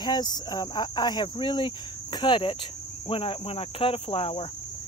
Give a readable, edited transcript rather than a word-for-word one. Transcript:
I have really cut it when I cut a flower.